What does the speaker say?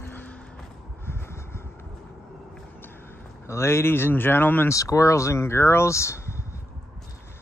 Ladies and gentlemen, squirrels and girls,